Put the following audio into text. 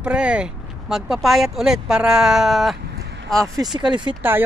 Pre, magpapayat ulit para physically fit tayo.